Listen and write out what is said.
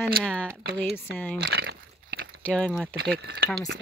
That believes in dealing with the big pharmaceutical.